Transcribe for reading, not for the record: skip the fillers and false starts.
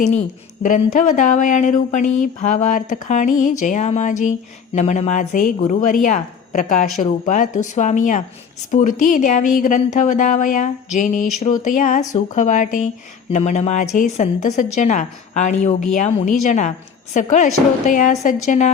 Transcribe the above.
ग्रंथ वदावया निरूपणी भावार्थ खाणी जया माझी. नमन माझे गुरुवर्या, प्रकाश रूपा तू स्वामिया, स्फूर्ती द्यावी ग्रंथ वदावया, जेणे श्रोतया सुख वाटे. नमन माझे संत सज्जना आणि योगिया मुनिजना, सकळ श्रोतया सज्जना.